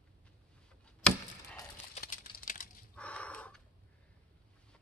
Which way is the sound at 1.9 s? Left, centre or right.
Left.